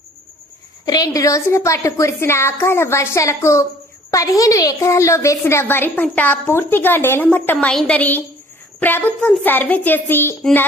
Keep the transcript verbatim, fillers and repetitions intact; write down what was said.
రెండు రోజుల పాటు కురిసిన అకాల వర్షాలకు పదిహేను ఎకరాల్లో వేసిన వరి పంట పూర్తిగా నేలమట్టమైందని ప్రభుత్వం సర్వే చేసి.